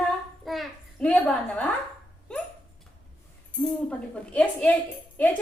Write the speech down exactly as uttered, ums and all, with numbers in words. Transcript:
నువ్వే బాగున్నావా? నువ్వు పగిలిపోద్ది. ఏ ఏ ఏ.